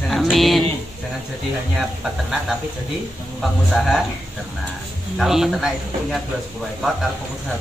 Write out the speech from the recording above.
Amin. Jangan jadi hanya peternak, tapi jadi pengusaha ternak. Kalau peternak itu punya 20 ekor, kalau pengusaha.